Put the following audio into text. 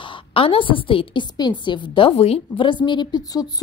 Она состоит из пенсии вдовы в размере 540